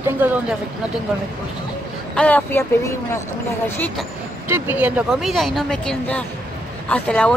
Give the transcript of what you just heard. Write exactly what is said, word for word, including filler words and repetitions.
Tengo donde, no tengo recursos. Ahora fui a pedir una, una galleta, estoy pidiendo comida y no me quieren dar. Hasta la hora.